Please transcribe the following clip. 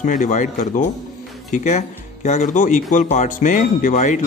में डिवाइड कर दो, ठीक है। क्या कर दो, इक्वल पार्ट्स में डिवाइड।